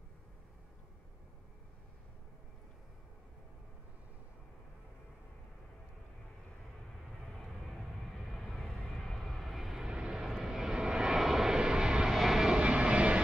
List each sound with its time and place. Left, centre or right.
7.3 s vehicle: centre
8.3 s vehicle: centre; by 13.2 s right